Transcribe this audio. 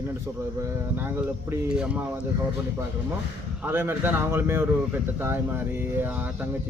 என்னென்னு சொல்கிறது, இப்போ நாங்கள் எப்படி அம்மா வந்து கவர் பண்ணி பார்க்குறோமோ அதே மாதிரி தான் அவங்களுமே ஒரு பெற்ற தாய் மாதிரி, தங்கச்சி.